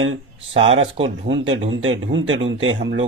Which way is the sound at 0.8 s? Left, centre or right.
Right.